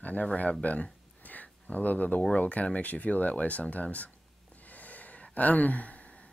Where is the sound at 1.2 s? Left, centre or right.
Left.